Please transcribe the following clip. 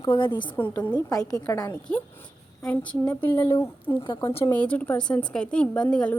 ఎక్కువగా తీసుకుంటుంది పైకి ఎక్కడానికి. అండ్ చిన్నపిల్లలు ఇంకా కొంచెం ఏజ్డ్ పర్సన్స్కి అయితే ఇబ్బంది కలుగుతుంది.